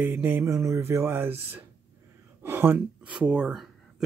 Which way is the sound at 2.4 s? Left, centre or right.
Right.